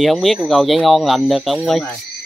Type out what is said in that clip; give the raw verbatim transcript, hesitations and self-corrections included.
Không biết cầu dây ngon lành được không ơi.